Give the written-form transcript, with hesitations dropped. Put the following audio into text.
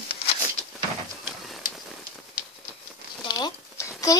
네.